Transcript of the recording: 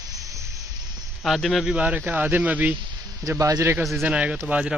आधे में अभी बाहर रखा है, आधे में अभी जब बाजरे का सीज़न आएगा तो बाजरा।